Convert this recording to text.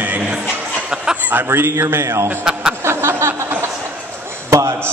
I'm reading your mail. But